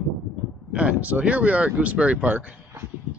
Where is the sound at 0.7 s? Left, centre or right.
Right.